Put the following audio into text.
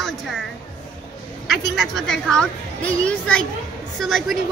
I think that's what they're called. They use like, so like when you